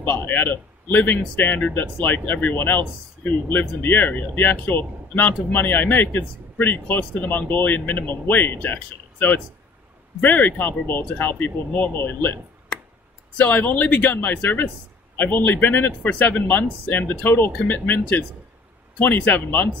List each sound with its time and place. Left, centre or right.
0.0 s speech: left
10.2 s speech: left
13.4 s speech: left